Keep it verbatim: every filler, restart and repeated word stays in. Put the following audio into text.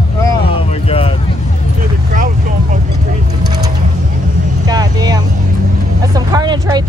Oh my god. Dude, the crowd was going fucking crazy. God damn. That's some carnage right